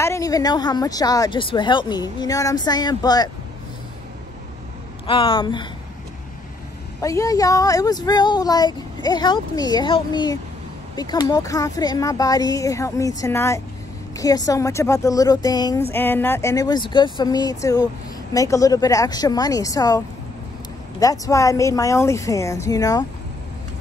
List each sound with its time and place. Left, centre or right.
0.0 s speech: centre
5.0 s speech: centre
7.0 s speech: centre
21.0 s speech: centre